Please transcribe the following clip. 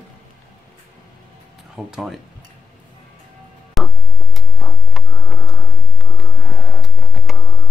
Hold tight.